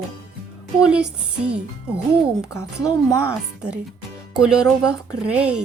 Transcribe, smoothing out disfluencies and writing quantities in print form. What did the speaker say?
Олівці, гумка, фломастери, кольорова крейда.